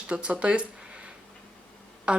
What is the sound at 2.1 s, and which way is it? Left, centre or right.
Speech, right.